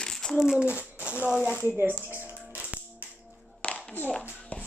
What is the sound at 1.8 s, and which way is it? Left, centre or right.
Speech, right.